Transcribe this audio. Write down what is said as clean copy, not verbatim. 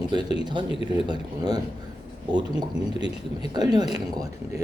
정부에서 이상한 얘기를 해가지고는 모든 국민들이 지금 헷갈려 하시는 것 같은데요.